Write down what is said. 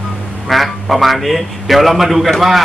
นะประมาณนี้เดี๋ยวเรามาดูกันว่า